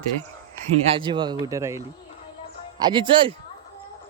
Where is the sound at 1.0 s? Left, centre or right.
Centre.